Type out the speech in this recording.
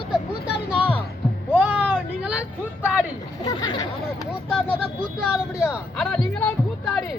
கூத்தாடினா. ஓ, நீங்களாம் கூத்தாடி. ஆமா, கூத்தாடினா தான் கூத்தே ஆட முடியும். ஆனா நீங்களாம் கூத்தாடி.